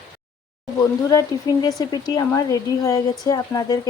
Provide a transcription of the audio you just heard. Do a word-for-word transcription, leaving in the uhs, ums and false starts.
বন্ধুরা, টিফিন রেসিপিটি আমার রেডি হয়ে গেছে। আপনাদের।